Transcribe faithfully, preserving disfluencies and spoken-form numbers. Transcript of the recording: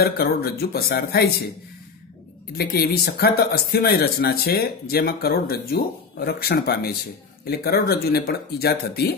કરોડરજ્જુ પસાર થાય છે. એટલે કે એવી સખત અસ્થિમય રચના છે જેમાં કરોડરજ્જુ રક્ષણ પામે છે, એટલે કરોડરજ્જુને પણ ઈજા થતી.